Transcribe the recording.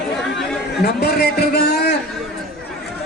Number raider the.